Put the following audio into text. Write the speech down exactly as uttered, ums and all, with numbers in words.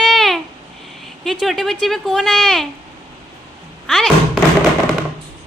ये छोटे बच्चे में कौन है? अरे.